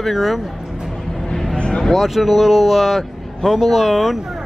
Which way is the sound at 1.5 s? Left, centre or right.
Left.